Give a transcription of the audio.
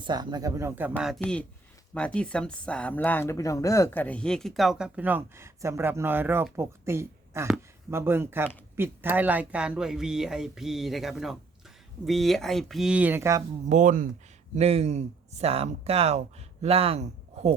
3นะครับพี่น้องกลับมาที่33ล่างเด้อพี่น้องเด้อกระเฮคือเก่าครับพี่น้องสำหรับน้อยรอบปกติอ่ะมาเบิ่งครับปิดท้ายรายการด้วย VIP นะครับพี่น้อง VIP นะครับบน 139 ล่าง